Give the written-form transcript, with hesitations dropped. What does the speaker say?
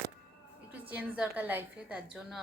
একটু চেঞ্জ দরকার লাইফে, তার জন্য।